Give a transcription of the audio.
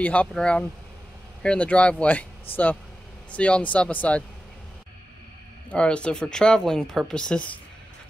Hopping around here in the driveway. So see you on the side by side. Alright, so for traveling purposes,